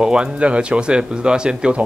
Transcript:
我玩任何球赛不是都要先丢铜